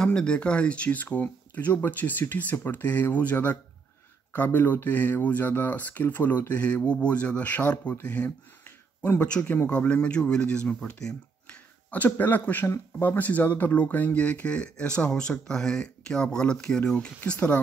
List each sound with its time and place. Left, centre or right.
0.0 s speech: centre
8.6 s a sound: left
9.2 s speech: centre
11.4 s finger snapping: left
12.6 s speech: left